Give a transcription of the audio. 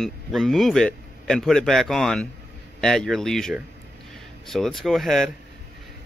Remove it and put it back on at your leisure. So let's go ahead.